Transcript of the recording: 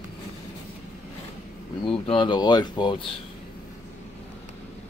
We moved on to lifeboats.